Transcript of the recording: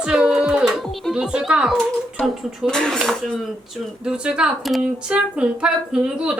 누즈가 좀 조용히 좀 누즈가 07, 08, 09.